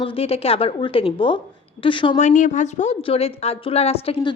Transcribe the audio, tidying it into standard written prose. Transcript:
দিয়ে এটাকে আবার উল্টে নিব। একটু সময় নিয়ে ভাজবো, জোরে চুলার আঁচটা কিন্তু।